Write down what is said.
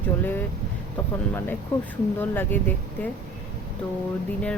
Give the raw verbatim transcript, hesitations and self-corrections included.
জ্বলে, তখন মানে খুব সুন্দর লাগে দেখতে। তো দিনের।